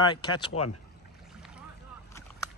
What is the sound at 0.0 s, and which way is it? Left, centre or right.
Speech, centre.